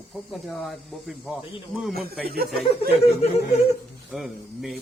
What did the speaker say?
ผมก็จะว่าบ่เป็นพ่อ มือมันไปได้ไสแต่หึงอยู่ เออ แม่